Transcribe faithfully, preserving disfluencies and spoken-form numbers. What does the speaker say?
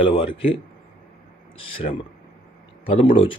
వారికి శ్రమ. పదమూడవ.